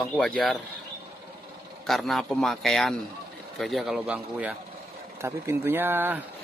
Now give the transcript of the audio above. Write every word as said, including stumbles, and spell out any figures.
Bangku wajar karena pemakaian, itu aja kalau bangku ya. Tapi pintunya.